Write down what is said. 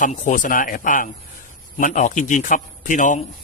คำโฆษณาแอบอ้าง มันออกจริงๆครับพี่น้อง